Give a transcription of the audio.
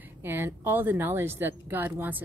And all the knowledge that God wants.